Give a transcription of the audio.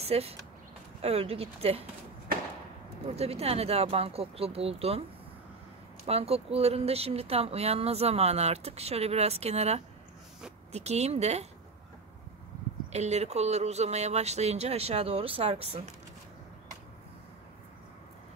Maalesef öldü gitti. Burada bir tane daha Bangkoklu buldum. Bangkokluların da şimdi tam uyanma zamanı artık. Şöyle biraz kenara dikeyim de elleri kolları uzamaya başlayınca aşağı doğru sarksın.